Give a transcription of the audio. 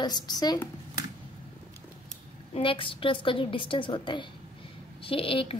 Crust से next crust का जो डिस्टेंस होता है ये एक।